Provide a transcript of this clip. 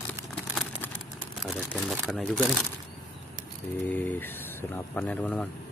Ada tembakannya juga nih. Di senapannya teman-teman.